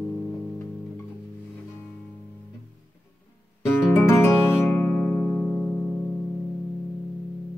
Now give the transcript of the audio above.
(no speech)